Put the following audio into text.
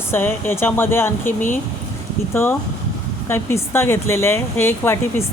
आहे. याच्यामध्ये आणखी मी इथं काही पिस्ता घेतलेले आहे. हे एक वाटी पिस्ता.